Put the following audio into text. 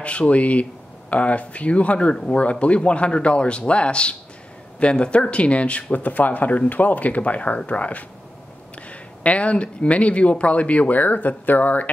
Actually a few hundred, or I believe $100 less than the 13-inch with the 512 gigabyte hard drive. And many of you will probably be aware that there are